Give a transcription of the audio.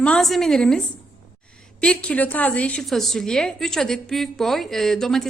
Malzemelerimiz: 1 kilo taze yeşil fasulye, 3 adet büyük boy domates.